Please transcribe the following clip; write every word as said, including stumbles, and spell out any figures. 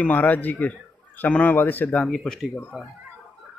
महाराज जी के समन्वयवादी सिद्धांत की पुष्टि करता है।